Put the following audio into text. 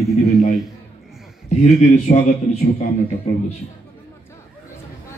दिदीबहिनीलाई धेरै धेरै स्वागत अनि शुभकामना टक्राउँदछु।